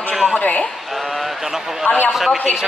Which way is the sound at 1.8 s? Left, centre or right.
Left.